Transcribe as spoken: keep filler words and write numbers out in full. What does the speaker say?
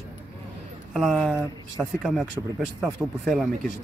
Αλλά σταθήκαμε αξιοπρεπέστατα, αυτό που θέλαμε και ζητήσαμε.